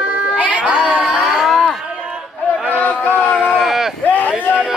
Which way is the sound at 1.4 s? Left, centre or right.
Centre.